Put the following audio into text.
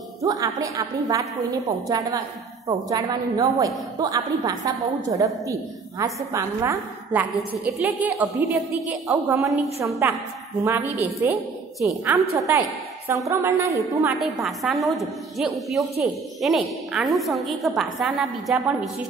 જો આપણે આપણી વાત કોઈને પહોંચાડવાની ન હોય તો આપણી ભાષા બહુ ઝડપથી હાસ પામવા લાગે છે, એટલે કે અભિવ્યક્તિ કે અવગમનની ક્ષમતા ગુમાવી બેસે છે. આમ છતાંય સંક્રમણના હેતુ માટે ભાષાનો જ જે ઉપયોગ છે તેને આનુષંગિક ભાષાના બીજા પણ વિશિષ્ટ.